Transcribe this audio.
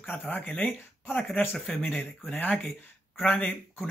Giocato anche lei pallacanestro femminile, quindi anche grande.